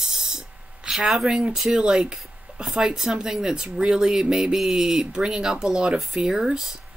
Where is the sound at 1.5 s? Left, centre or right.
Centre.